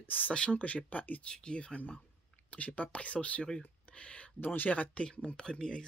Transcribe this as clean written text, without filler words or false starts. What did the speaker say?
Sachant que j'ai pas étudié vraiment. J'ai pas pris ça au sérieux. Donc, j'ai raté mon premier.